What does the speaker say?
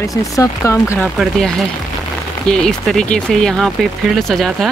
इसने सब काम ख़राब कर दिया है। ये इस तरीके से यहाँ पे फील्ड सजा था।